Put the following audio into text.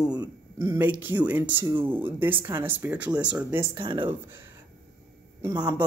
Make you into this kind of spiritualist or this kind of mambo.